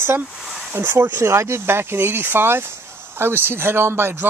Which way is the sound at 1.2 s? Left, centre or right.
Right.